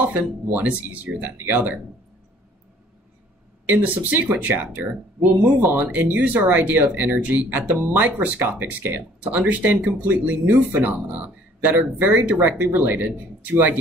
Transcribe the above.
Often, one is easier than the other. In the subsequent chapter, we'll move on and use our idea of energy at the microscopic scale to understand completely new phenomena that are very directly related to